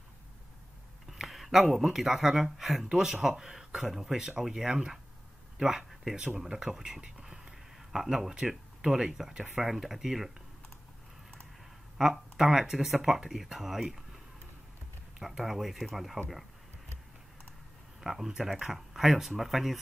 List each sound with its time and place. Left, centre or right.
1.1 s speech: centre
2.9 s speech: centre
6.1 s speech: right
6.4 s speech: centre
12.0 s speech: centre
15.1 s speech: centre
18.0 s speech: centre